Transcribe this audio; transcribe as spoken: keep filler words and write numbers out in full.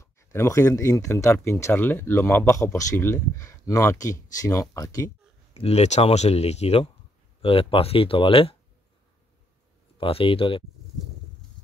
Tenemos que intentar pincharle lo más bajo posible, no aquí, sino aquí. Le echamos el líquido, pero despacito, ¿vale? Despacito, despacito.